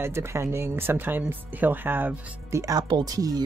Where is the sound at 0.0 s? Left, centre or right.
Right.